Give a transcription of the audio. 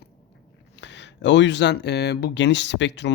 O yüzden bu geniş spektrum.